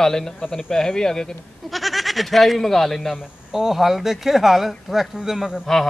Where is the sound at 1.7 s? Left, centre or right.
Centre.